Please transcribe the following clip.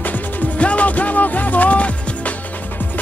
Come on, come on, come on.